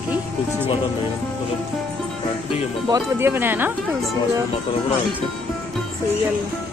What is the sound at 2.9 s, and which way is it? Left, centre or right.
Speech, centre.